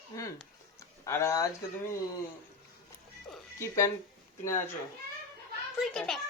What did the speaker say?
আর আজকে তুমি কি প্যান্ট কিনে আছো? ফুলটি প্যান্ট।